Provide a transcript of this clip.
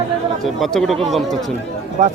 আচ্ছা, বাচ্চাগুলো কত দাম চাচ্ছেন?